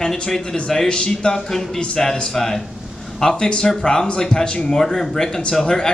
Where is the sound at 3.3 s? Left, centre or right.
Left.